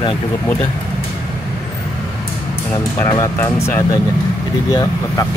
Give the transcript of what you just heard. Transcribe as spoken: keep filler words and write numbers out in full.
Dan cukup mudah dengan peralatan seadanya. Jadi dia letaknya.